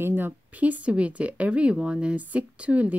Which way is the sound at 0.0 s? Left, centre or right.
Right.